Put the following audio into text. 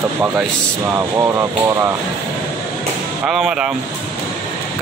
Ito pa guys, mga bora bora. Hello, madam.